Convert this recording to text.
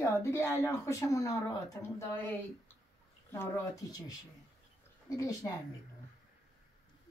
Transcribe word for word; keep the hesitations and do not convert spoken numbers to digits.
یا دیگه الان خوشمون ناراحتم و داره ناراحتی چشه، دلش نرمی بود.